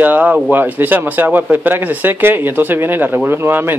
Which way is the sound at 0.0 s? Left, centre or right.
Centre.